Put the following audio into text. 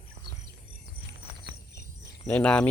ในนามี